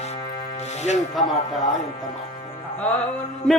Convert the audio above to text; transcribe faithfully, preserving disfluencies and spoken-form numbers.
ఎంత మాట, ఎంత మాట. అవును.